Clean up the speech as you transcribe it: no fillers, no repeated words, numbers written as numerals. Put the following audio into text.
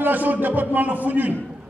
Fédération département de Foundiougne.